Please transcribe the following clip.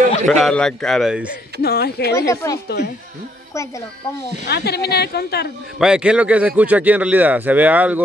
Pero la cara, dice. No, es que él es el susto, ¿eh? Cuéntelo, ¿cómo? Ah, termina de contar. Vaya, ¿qué es lo que se escucha aquí en realidad? ¿Se ve algo?